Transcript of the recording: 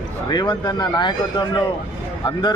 రేవంత్ అన్న నాయకత్వంలో అందరూ.